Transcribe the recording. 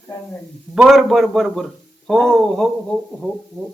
बर बर बर बर, हो हो हो हो हो.